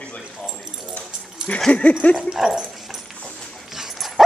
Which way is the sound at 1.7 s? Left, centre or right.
Left.